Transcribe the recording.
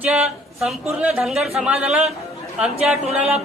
संपूर्ण धनगर समाजाला आमच्या टोळाला.